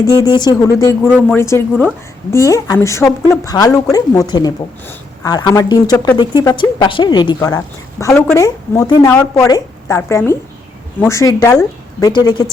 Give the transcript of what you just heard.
দিয়ে দিয়েছি হলুদের গুঁড়ো, মরিচের গুঁড়ো দিয়ে আমি সবগুলো ভালো করে মথে নেব। আর আমার ডিম চপটা দেখতেই পাচ্ছেন পাশে রেডি করা। ভালো করে মথে নেওয়ার পরে তারপরে আমি মসুরির ডাল বেটে রেখেছি।